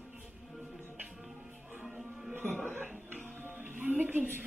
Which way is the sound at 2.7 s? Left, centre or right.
Right.